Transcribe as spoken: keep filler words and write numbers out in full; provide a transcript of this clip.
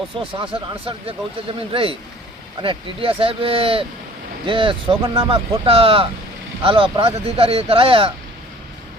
નવસો સાસઠ અડસઠ જે ગૌચર જમીન રહી અને ટીડીયા સાહેબે જે સોગંદનામા ખોટા હાલો પ્રાંત અધિકારી કરાયા.